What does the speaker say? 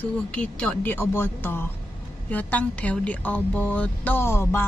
Suruh gi จอด di อบต. Yo ตั้งแถว di อบต.